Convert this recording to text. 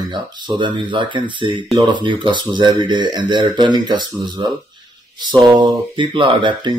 Up. So that means I can see a lot of new customers every day, and they're returning customers as well. So people are adapting.